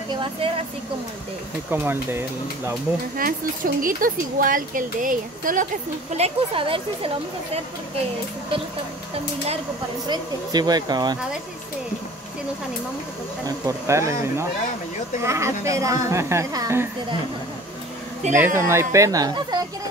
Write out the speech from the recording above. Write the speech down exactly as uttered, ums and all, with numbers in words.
Que va a ser así como el de ella. Sí, como el de la U. Ajá, sus chonguitos igual que el de ella. Solo que sus flecos, a ver si se lo vamos a hacer porque su pelo está, está muy largo para enfrente. Sí, puede acabar. A ver si, se, si nos animamos a cortarle. A cortarle, si no. Yo tengo ah, espera, espera, espera. Si de eso no hay pena.